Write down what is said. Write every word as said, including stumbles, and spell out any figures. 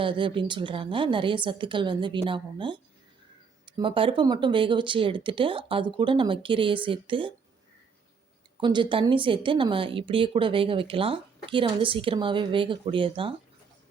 அப்படின்னு சொல்கிறாங்க. நிறைய சத்துக்கள் வந்து வீணாகும்னு. நம்ம பருப்பை மட்டும் வேக வச்சு எடுத்துட்டு அது கூட நம்ம கீரையை சேர்த்து கொஞ்சம் தண்ணி சேர்த்து நம்ம இப்படியே கூட வேக வைக்கலாம். கீரை வந்து சீக்கிரமாகவே வேகக்கூடியது தான்.